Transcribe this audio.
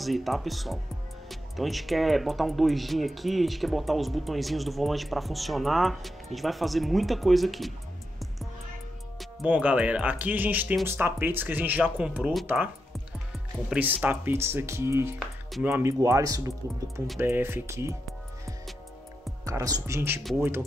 Tá, pessoal? Então a gente quer botar um 2G aqui, a gente quer botar os botõezinhos do volante para funcionar, a gente vai fazer muita coisa aqui. Bom, galera, aqui a gente tem uns tapetes que a gente já comprou, tá? Comprei esses tapetes aqui com meu amigo Alisson do Clube do Ponto DF aqui. Cara, super gente boa, então.